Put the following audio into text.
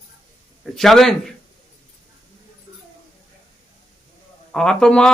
Challenge. আত্মা।